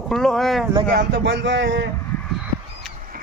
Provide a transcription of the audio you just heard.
ખુલ્લો હે, નકે આમ તો બંધ હોય હે.